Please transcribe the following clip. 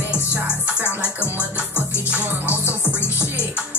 Back shots sound like a motherfucking drum on some free shit.